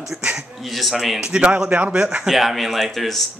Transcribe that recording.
You just, I mean, Can you dial it down a bit? Yeah, I mean, like, there's